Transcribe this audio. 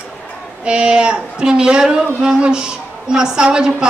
Primeiro, vamos uma salva de palmas.